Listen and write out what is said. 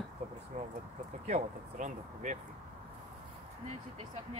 Ta prasme, vat, kad tokie vat atsiranda pobėgtai. Ne, čia tiesiog ne.